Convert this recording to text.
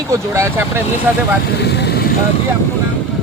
જોડાયા છે, આપણે એમની સાથે વાત કરીશું. જી, આપનું નામ?